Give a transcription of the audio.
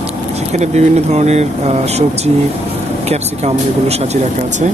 সেখানে বিভিন্ন ধরনের সবজি, ক্যাপসিকাম এগুলো সাজিয়ে রাখা আছে।